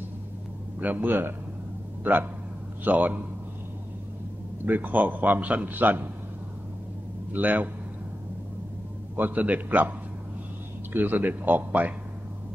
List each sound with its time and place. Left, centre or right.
0.7 s a man's voice: right
4.6 s a man's voice: right
7.3 s a man's voice: right
9.1 s a man's voice: right